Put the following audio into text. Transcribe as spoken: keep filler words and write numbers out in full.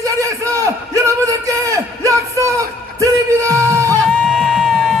자리에서 여러분들께 약속드립니다.